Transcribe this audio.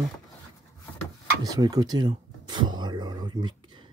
Et sur les côtés, là. Oh là là, mais...